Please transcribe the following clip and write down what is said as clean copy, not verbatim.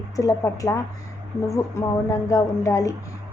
వ్యక్తుల పట్ల నువ్వు మౌనంగా ఉండాలి.